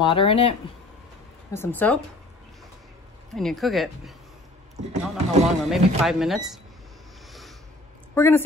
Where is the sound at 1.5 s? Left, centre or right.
Centre.